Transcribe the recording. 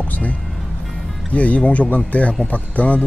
né? E aí vão jogando terra, compactando.